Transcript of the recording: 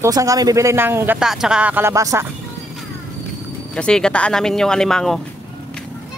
Tusan kami bibili ng gata tsaka kalabasa. Kasi gataan namin yung alimango.